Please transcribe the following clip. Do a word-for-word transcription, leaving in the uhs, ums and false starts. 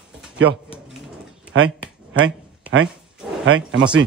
Aqui, ó. Vem, vem, vem, vem, é mansinho.